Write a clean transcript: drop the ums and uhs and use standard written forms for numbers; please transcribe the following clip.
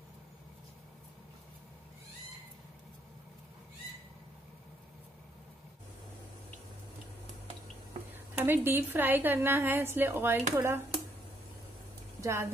हमें deep fry करना है, इसलिए ऑयल थोड़ा ज़्यादा।